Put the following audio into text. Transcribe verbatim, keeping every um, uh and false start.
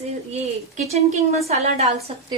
ये kitchen king मसाला डाल सकते।